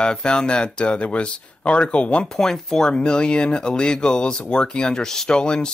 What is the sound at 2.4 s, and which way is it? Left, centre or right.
Speech, centre.